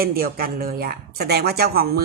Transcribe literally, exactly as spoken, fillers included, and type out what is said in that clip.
นเดียวกันเลยอะแสดงว่าเจ้าของเมือง